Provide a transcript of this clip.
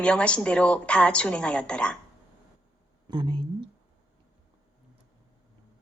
명하신 대로 다 준행하였더라. 아멘.